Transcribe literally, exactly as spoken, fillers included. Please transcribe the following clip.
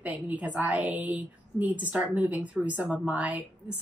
Thing because I need to start moving through some of my